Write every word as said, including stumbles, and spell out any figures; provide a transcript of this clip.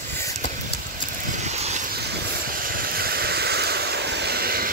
(no speech)